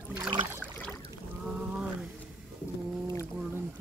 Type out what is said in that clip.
Guys. Wow. Oh, golden.